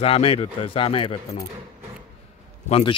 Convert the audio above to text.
Se la meritano, se la meritano. Quando.